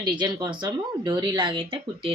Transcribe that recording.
Design కోసము డోరీ లాగైతే కుట్టే.